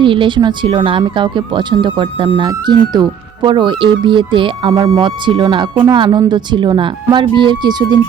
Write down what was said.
রিলেশনও ছিল না, আমি কাউকে পছন্দ করতাম না। কিন্তু পরও এই বিয়েতে আমার মত ছিল না, কোনো আনন্দ ছিল না। আমার বিয়ের কিছুদিন।